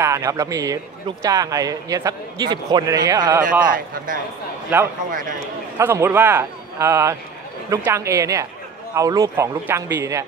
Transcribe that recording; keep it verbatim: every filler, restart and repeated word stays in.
การครับแล้วมีลูกจ้างอะไรเงี้ยสัก ยี่สิบ คนอะไรเงี้ยเออก็ ทำได้ แล้ว เข้ามาได้ ถ้าสมมุติว่าเอ่อลูกจ้าง A เนี่ยเอารูปของลูกจ้าง B เนี่ย